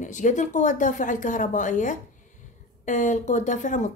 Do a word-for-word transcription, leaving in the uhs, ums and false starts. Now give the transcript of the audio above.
إيش قد القوة الدافعة الكهربائية؟ آه، القوة الدافعة.